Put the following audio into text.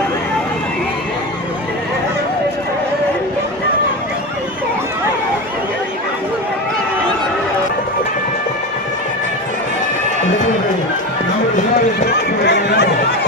இப்பொழுது நமது விழாவை.